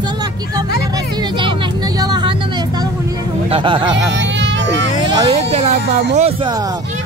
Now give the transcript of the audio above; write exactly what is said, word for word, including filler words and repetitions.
Solo aquí como me reciben, ya imagino yo bajándome de Estados Unidos. Ahí está la famosa.